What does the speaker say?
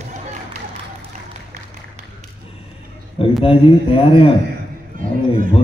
कविता जी तैयार हैं आप? अरे बहुत।